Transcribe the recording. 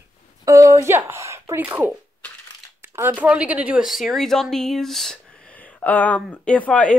Yeah, pretty cool. I'm probably gonna do a series on these. If